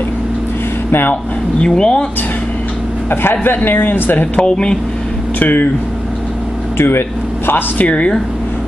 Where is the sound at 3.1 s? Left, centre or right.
Left.